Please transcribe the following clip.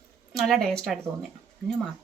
നല്ല ടേസ്റ്റായിട്ട് തോന്നി. പിന്നെ.